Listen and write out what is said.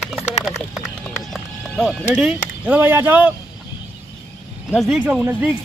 इस तरह कर सकते हैं। तो रेडी, चलो भाई आ जाओ, नजदीक से, नजदीक।